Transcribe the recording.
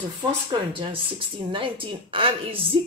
To 1 Corinthians 16:19 and Ezekiel.